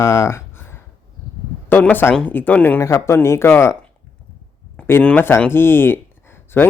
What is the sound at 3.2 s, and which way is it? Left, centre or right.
Speech, left.